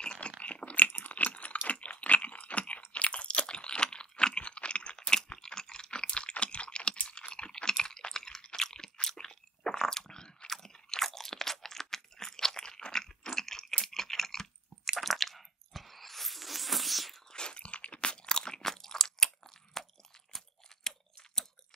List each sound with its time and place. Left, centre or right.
0.0 s chewing: left
0.4 s crunch: left
0.9 s chewing: left
1.7 s crunch: left
5.1 s a sound: centre
9.2 s chewing: centre
10.5 s crunch: centre
14.9 s squish: centre
17.3 s crunch: left
18.1 s crunch: left
18.6 s crunch: centre
20.9 s chewing: centre